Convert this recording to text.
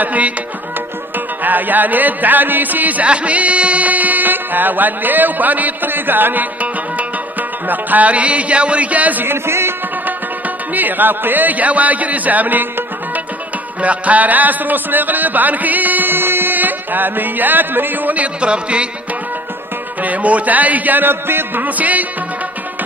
أياني دعني سي زحمي أولي وكاني طريقاني مقاري يا ورجازين في نيغاكي يا واجر زامني مقاراس روس نغلبانكي أميات مليون ضربتي لموتاي كانت ضد نسي.